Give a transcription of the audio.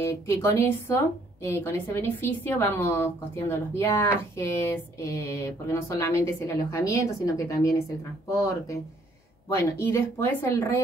Que con eso, con ese beneficio vamos costeando los viajes, porque no solamente es el alojamiento, sino que también es el transporte. Bueno, y después el